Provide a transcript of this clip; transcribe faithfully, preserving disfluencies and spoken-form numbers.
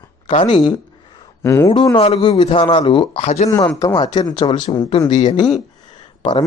కానీ మూడు నాలుగు విధానాలు ఆజన్మాంతం ఆచరించవలసి ఉంటుంది అని పరమే.